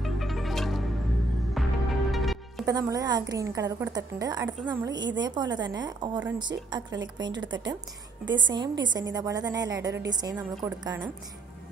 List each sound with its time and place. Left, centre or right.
0.0 s music: centre
2.6 s a woman's voice: centre